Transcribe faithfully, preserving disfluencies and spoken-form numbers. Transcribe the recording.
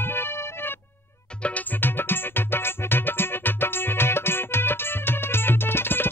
(no speech)